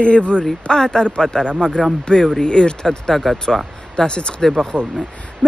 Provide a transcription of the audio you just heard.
ბევრი, პატარ-პატარა, მაგრამ ბევრი ერთად დაგაწვა და ასეც ხდება ხოლმე.